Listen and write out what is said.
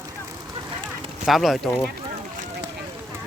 300 โต